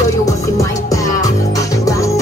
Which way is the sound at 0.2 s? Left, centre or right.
Centre.